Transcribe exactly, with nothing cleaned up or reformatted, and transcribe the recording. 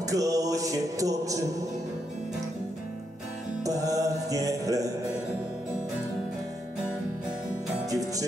Koło się toczy, pachnie chleb. Dziewczyna.